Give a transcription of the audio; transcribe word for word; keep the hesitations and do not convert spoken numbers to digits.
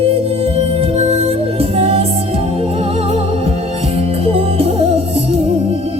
만나서 고맙소.